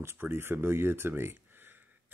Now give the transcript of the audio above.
Pretty familiar to me.